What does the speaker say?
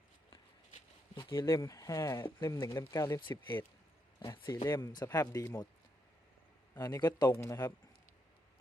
เมื่อกี้เล่ม5เล่ม1เล่ม9เล่ม11อ่ะสี่เล่มสภาพดีหมด อันนี้ก็ตรงนะครับ